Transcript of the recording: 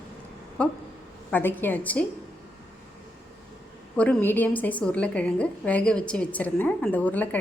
இப்போ வதக்கியாச்சு. ஒரு மீடியம் சைஸ் உருளைக்கிழங்கு வேக வச்சு வச்சுருந்தேன். அந்த உருளைக்கிழங்கு.